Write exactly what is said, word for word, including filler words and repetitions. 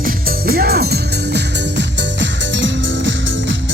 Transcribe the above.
Yeah.